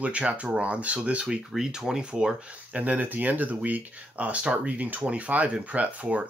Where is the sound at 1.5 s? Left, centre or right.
Centre; by 6.3 s right.